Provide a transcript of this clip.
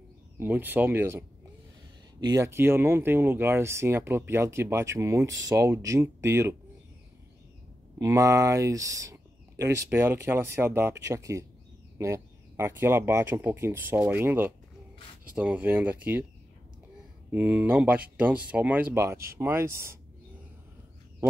Muito sol mesmo. E aqui eu não tenho um lugar assim apropriado que bate muito sol o dia inteiro. Mas eu espero que ela se adapte aqui, né? Aqui ela bate um pouquinho de sol ainda, ó. Vocês estão vendo aqui. Não bate tanto sol, mas bate. Mas